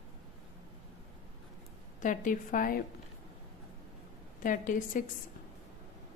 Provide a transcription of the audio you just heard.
35, 36.